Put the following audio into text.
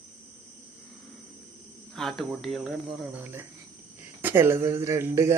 ആട്ടുംകുട്ടികൾ കിടന്നുറങ്ങണല്ലേ ചില സമയത്ത് രണ്ട്.